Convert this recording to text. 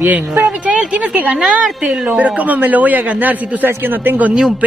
Bien. Pero Michael, tienes que ganártelo. Pero ¿cómo me lo voy a ganar si tú sabes que yo no tengo ni un peso?